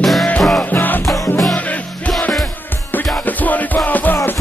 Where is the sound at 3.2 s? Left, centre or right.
Left.